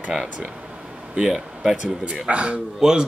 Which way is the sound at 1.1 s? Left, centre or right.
Centre.